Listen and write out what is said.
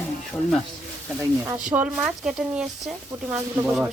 শোল মাছ কেটে নিয়ে। আর শোল মাছ কেটে নিয়ে এসছে, পুঁটি মাছগুলো বসে।